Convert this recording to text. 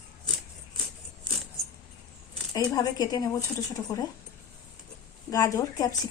এইভাবে কেটে নেব ছোট ছোট করে। গাজর, ক্যাপসিকাম।